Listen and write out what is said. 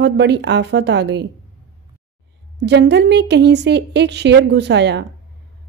बहुत बड़ी आफत आ गई। जंगल में कहीं से एक शेर घुस आया।